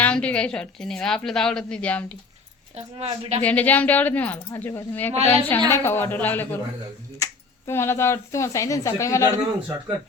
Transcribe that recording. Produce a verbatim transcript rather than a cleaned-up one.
आमटी काही शॉर्टची नाही, आपल्याला आवडत नाही ती आमटी. भेंड्याची आमटी आवडत नाही मला अजिबात. मी एका टाइम शेंगड्या खाऊ वाटू लागल्या करून. तुम्हाला तर आवडत, तुम्हाला सांगितलं ना सकाळी मला आवडत. शॉर्टकट.